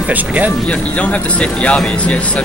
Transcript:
Fish again. You don't have to state the obvious. You just have